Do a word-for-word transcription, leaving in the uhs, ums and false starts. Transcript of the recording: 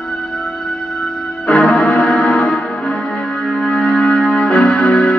(no speech)